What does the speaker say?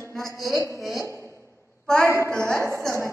1 है, पढ़कर समझ।